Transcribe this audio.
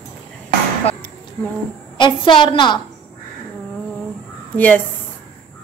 Yes or no? Yes.